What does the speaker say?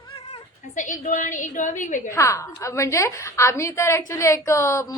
असा एक डोळा आणि एक डोळा वेगवेगळा. हा, म्हणजे आम्ही तर ॲक्च्युली एक.